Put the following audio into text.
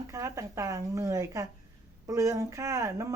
ค้าต่างๆ เหนื่อยค่ะ เปลืองค่าน้ำ